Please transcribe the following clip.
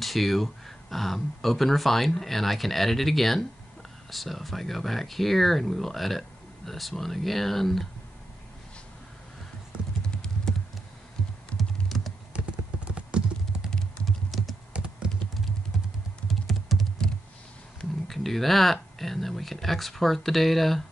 To OpenRefine, and I can edit it again. So if I go back here and we will edit this one again. We can do that, and then we can export the data.